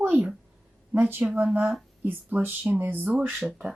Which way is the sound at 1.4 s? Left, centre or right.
Right.